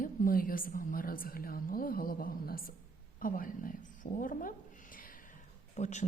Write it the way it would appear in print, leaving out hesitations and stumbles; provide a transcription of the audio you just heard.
Ми її з вами розглянули. Голова у нас овальної форми.